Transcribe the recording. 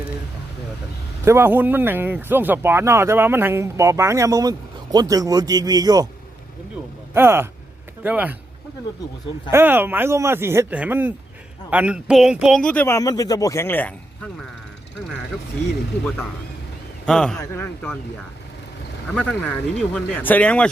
แต่ว่าหุ่นมันหนังทรงสปอร์ตเนาะแต่ว่ามันหังบอบบางเนี่ยมึงมันคนจึกเวิกจีกวีกอยู่ เออ แต่ว่า มันเป็นรถตู้ผสมสาร เออ หมายความว่าสิเฮ็ดให้มัน อันโป่งโป่งอยู่แต่ว่ามันเป็นตะบ่แข็งแรง ทั้งหน้าทั้งหน้ากับสีนี่คู่บ่ตา อ่า ทั้งนั่งจอนเดียอันมาทั้งหน้านี่นิวฮอนแลนด์ แสดงว่า